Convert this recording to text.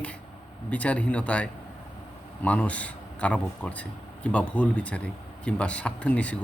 বিচারহীনতায় মানুষ কারাভোগ করছে, কিংবা ভুল বিচারে, কিংবা স্বার্থান্বেষী।